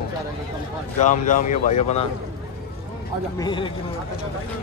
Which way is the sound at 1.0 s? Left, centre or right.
Left.